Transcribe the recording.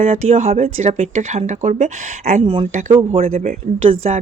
জাতীয় হবে, যেটা পেটটা ঠান্ডা করবে অ্যান্ড মনটাকেও ভরে দেবে। ডেজার্ট।